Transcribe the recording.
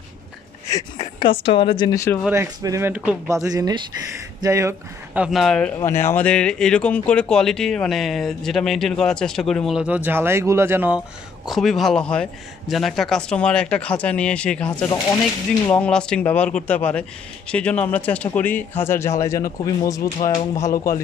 কাস্টমারের জিনিসের উপরে এক্সপেরিমেন্ট খুব বাজে জিনিস। যাই হোক, আপনার মানে আমাদের এরকম করে কোয়ালিটি মানে যেটা মেনটেন করার চেষ্টা করি মূলত ঝালাইগুলো যেন খুবই ভালো হয়, যেন একটা কাস্টমার একটা খাঁচা নিয়ে সেই খাঁচাটা অনেক দিন লং লাস্টিং ব্যবহার করতে পারে। সেই জন্য আমরা চেষ্টা করি খাঁচার ঝালাই যেন খুবই মজবুত হয় এবং ভালো কোয়ালিটি।